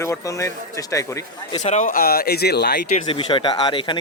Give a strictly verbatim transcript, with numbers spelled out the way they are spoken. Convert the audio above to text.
পরিবর্তনের চেষ্টাই করি। এছাড়াও আহ, এই যে লাইটের যে বিষয়টা, আর এখানে।